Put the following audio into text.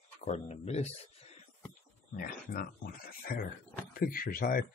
According to this, yeah, not one of the better pictures I've